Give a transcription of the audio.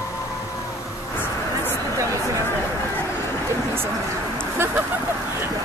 That's the dumbest thing ever.